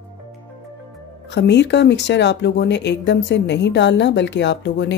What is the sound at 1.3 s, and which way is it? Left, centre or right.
Speech, left.